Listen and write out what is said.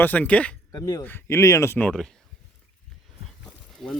ಸಂಖ್ಯೆ ಕಮ್ಮಿ ಅವ್ರಿ. ಇಲ್ಲಿ ಎಣಸ್ ನೋಡ್ರಿ. 1.